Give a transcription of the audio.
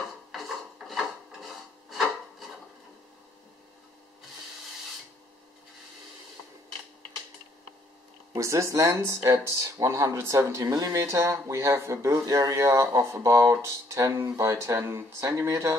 With this lens at 170 mm we have a build area of about 10 by 10 cm.